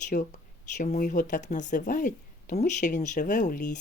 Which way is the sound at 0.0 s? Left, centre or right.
Left.